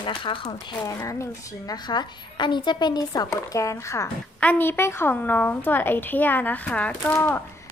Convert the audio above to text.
นะคะของแท้นะ1ชิ้นนะคะ อันนี้จะเป็นดินสอกดแกนค่ะ อันนี้เป็นของน้องจังหวัดอยุธยานะคะ ก็